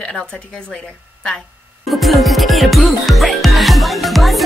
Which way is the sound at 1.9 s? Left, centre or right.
Centre.